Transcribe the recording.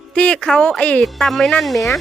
ที่เขาไอ้ตำไอ้นั่นแหม